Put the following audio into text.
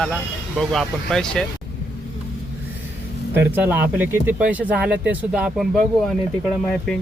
चला बघू आपण पैसे. तर चला, आपले किती पैसे झाले ते सुद्धा आपण बघू. आणि तिकडं माझ्या.